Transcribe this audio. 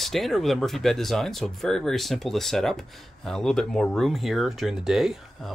Standard with a Murphy bed design, so very, very simple to set up. A little bit more room here during the day.